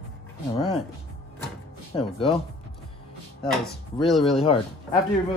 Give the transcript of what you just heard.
All right, there we go. That was really, really hard. After you remove